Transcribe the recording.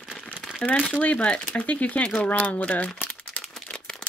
eventually, but I think you can't go wrong with a